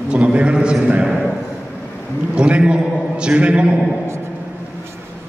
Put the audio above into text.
このベガルタ仙台を5年後、10年後も。